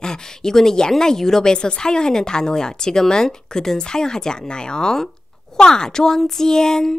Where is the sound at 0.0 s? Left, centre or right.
Centre.